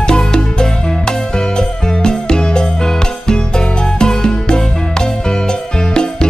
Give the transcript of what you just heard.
(no speech)